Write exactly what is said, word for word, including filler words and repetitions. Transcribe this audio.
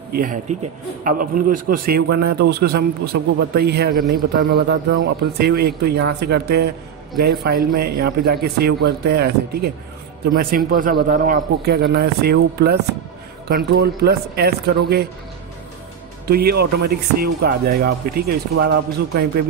ये है, ठीक है। अब अपन को इसको सेव करना है तो उसको सब सबको पता ही है, अगर नहीं पता मैं बताता हूँ। अपन सेव एक तो यहाँ से करते हैं, गए फाइल में, यहाँ पे जाके सेव करते हैं ऐसे, ठीक है। तो मैं सिंपल सा बता रहा हूँ आपको क्या करना है। Save plus control plus S करोगे तो ये ऑटोमेटिक सेव का आ जाएगा आपके, ठीक है। इसके बाद आप इसको कहीं पे भी।